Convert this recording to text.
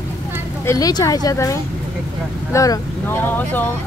El licha hecha también. Loro. No, son.